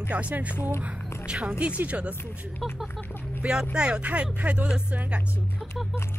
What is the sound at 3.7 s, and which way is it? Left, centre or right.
Speech, centre.